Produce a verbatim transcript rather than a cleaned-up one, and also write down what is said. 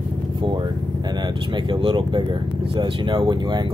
forward and uh, just make it a little bigger, because as you know, when you angle